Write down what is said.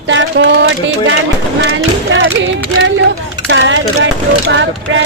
కోటి గణ మంత్ర విద్యలు సర్వశుభ.